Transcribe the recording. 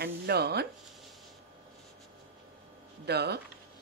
And learn the